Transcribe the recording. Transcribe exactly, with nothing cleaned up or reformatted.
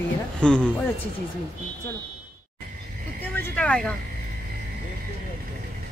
ना, बहुत अच्छी चीज़ मिलती है। चलो, कितने बजे तक आएगा?